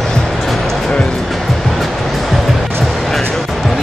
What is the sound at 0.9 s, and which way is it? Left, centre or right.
Music, left.